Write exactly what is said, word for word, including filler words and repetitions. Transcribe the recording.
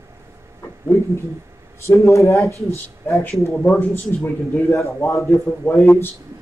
We can simulate actions, actual emergencies. We can do that in a lot of different ways.